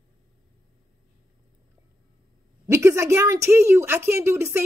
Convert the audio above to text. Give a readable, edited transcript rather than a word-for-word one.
Because I guarantee you, I can't do the same.